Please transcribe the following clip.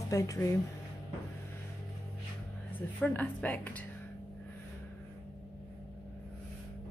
Bedroom. There's the front aspect.